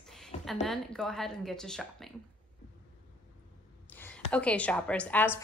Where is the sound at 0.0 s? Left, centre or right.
Centre.